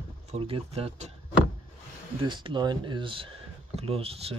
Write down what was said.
Forget that this line is closed.